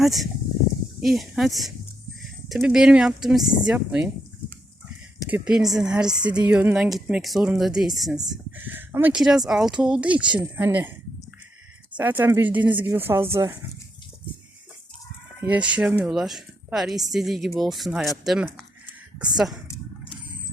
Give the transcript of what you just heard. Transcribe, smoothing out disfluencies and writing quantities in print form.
Hadi. İyi hadi. Tabii benim yaptığımı siz yapmayın. Köpeğinizin her istediği yönden gitmek zorunda değilsiniz. Ama kiraz altı olduğu için hani zaten bildiğiniz gibi fazla yaşayamıyorlar. Bari istediği gibi olsun hayat, değil mi? Kısa.